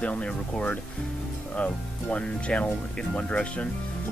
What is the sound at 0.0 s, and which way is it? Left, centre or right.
Speech, left.